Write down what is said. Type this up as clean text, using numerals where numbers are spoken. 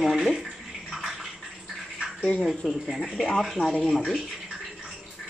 മുകളിൽ പിഴിഞ്ഞൊഴിച്ച് കൊടുക്കുകയാണ്. ഒരു ഹാഫ് നാരങ്ങ മതി.